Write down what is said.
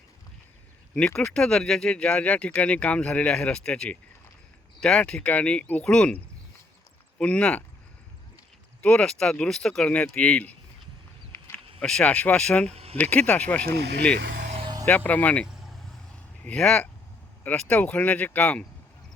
निकृष्ट दर्जाचे ज्या ज्या ठिकाणी काम झालेले आहे रस्त्याचे, त्या ठिकाणी उखळून पुन्हा तो रस्ता दुरुस्त करण्यात येईल असे आश्वासन, लिखित आश्वासन दिले. त्याप्रमाणे ह्या रस्ता उखळण्याचे काम.